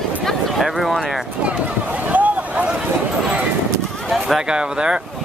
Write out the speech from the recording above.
Everyone here. That guy over there.